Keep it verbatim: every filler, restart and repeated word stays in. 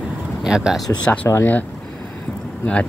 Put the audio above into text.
Ya agak susah soalnya nggak.